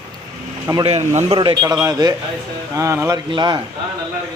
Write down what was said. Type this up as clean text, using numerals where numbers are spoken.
நம்முடைய நண்பருடைய கடை தான் இது. நல்லா இருக்கீங்களா? நல்லா.